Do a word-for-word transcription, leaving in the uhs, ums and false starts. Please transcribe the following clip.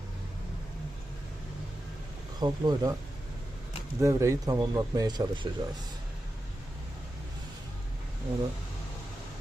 Kabloyla devreyi tamamlatmaya çalışacağız. Onu.